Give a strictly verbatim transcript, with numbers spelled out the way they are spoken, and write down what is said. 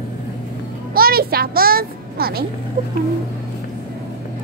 Morning, shoppers. Morning. Good morning.